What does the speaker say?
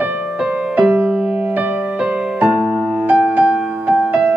(no speech)